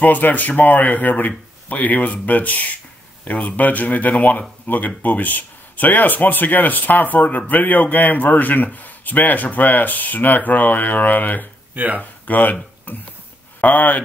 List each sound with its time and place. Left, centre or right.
0.0 s speech: left
11.7 s speech: right
12.0 s speech: left
12.9 s a sound: left
13.6 s speech: left